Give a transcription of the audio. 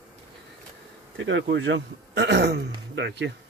Tekrar koyacağım. Belki.